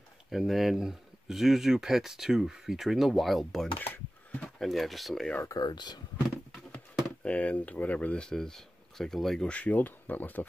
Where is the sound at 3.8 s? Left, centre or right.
Left.